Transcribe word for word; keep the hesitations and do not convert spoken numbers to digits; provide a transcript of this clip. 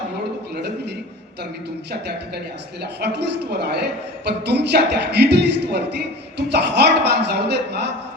निवडणूक लढविली तर मी तुमच्या त्या ठिकाणी असलेल्या हॉटलिस्टवर आहे, पण तुमच्या त्या हिट लिस्ट वरती तुमचा हॉट बाण जाऊ देत ना.